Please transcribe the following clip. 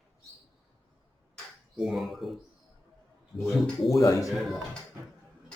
5만큼. 무슨 5야, 이 새끼야.